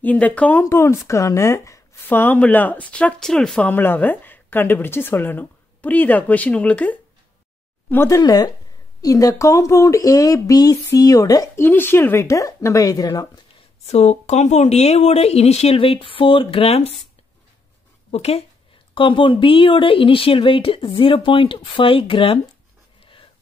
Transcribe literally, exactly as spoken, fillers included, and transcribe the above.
இந்த காம்பவுண்ட்ஸ்க்கான formula, structural ஃபார்முலாவை கண்டுபிடிச்சு சொல்லணும். புரியுதா கொஷின் உங்களுக்கு? முதல்ல இந்த காம்பவுண்ட் ஏபிசியோட இனிஷியல் வெயிட்டை நம்ம எழுதிடலாம். ஸோ காம்பவுண்ட் ஏவோட initial weight four grams, okay. Compound பியோட initial weight zero point five gram.